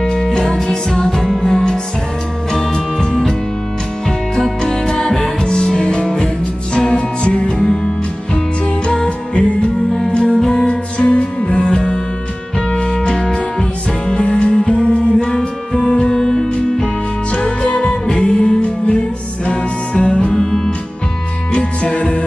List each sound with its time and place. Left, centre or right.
0.0 s music: centre
1.1 s music: centre
4.4 s music: centre
10.7 s music: left
20.3 s music: centre
21.5 s music: left